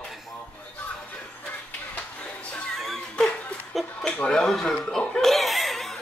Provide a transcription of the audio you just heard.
Oh, that was just okay.